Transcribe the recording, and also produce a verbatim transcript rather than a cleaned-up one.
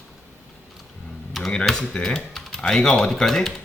음, 영이라 했을 때 i가 어디까지?